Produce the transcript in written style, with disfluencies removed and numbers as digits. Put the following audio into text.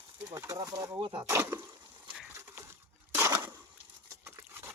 तू फक्त रपा रपा होत हात.